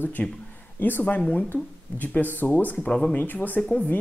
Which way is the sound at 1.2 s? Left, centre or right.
Centre.